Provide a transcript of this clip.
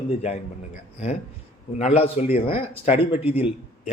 வந்து ஜாயின் பண்ணுங்கள். நல்லா சொல்லிடுறேன். Study material.